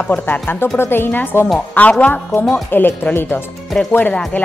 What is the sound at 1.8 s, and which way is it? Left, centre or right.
Speech, left.